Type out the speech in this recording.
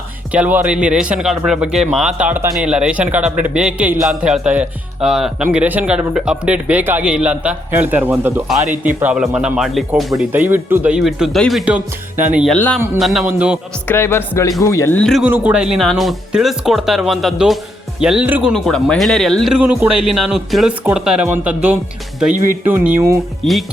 ಕೆಲವರು ಇಲ್ಲಿ ration card update ಬಗ್ಗೆ ಮಾತಾಡ್ತಾನೆ ಇಲ್ಲ, ration card update ಬೇಕೇ ಇಲ್ಲ ಅಂತ ಹೇಳ್ತಾರೆ, ನಮಗೆ ration card update ಬೇಕಾಗೇ ಇಲ್ಲ ಅಂತ ಹೇಳ್ತಾ ಇರುವಂಥದ್ದು. ಆ ರೀತಿ ಪ್ರಾಬ್ಲಮನ್ನು ಮಾಡ್ಲಿಕ್ಕೆ ಹೋಗ್ಬೇಡಿ. ದಯವಿಟ್ಟು, ದಯವಿಟ್ಟು, ದಯವಿಟ್ಟು ನಾನು ಎಲ್ಲ ನನ್ನ ಒಂದು ಸಬ್ಸ್ಕ್ರೈಬರ್ಸ್ಗಳಿಗೂ ಎಲ್ರಿಗೂ ಕೂಡ ಇಲ್ಲಿ ನಾನು ತಿಳಿಸ್ಕೊಡ್ತಾ ಇರುವಂಥದ್ದು, ಎಲ್ರಿಗೂ ಕೂಡ, ಮಹಿಳೆಯರು ಎಲ್ರಿಗೂ ಕೂಡ ಇಲ್ಲಿ ನಾನು ತಿಳಿಸ್ಕೊಡ್ತಾ ಇರುವಂಥದ್ದು, ದಯವಿಟ್ಟು ನೀವು ಈ